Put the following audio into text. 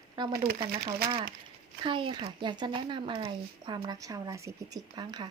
เรามาดูกันนะคะว่าไพ่ค่ะ อยากจะแนะนำอะไรความรักชาวราศีพิจิกบ้างคะ